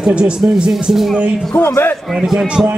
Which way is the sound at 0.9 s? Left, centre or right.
Centre.